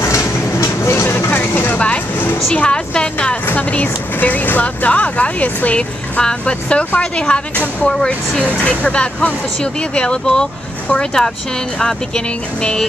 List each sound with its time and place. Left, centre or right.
0.0 s vehicle: left
1.3 s vehicle: left
2.5 s speech: left
3.5 s speech: left; by 11.3 s centre